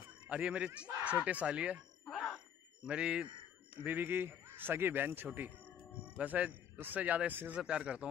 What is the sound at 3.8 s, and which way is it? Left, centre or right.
A man's voice, right.